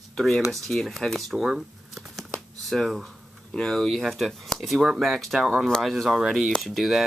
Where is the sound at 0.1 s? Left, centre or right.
Centre.